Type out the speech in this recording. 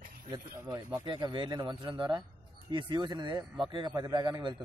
మొక్క యొక్క వేర్లను వంచడం ద్వారా ఈ సిఓసి అనేది మొక్క యొక్క ప్రతి భాగానికి వెళ్తుంది.